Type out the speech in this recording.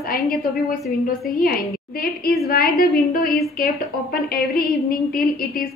आएंगे तो भी वो इस विंडो से ही आएंगे। That is why the window is kept open every evening till it is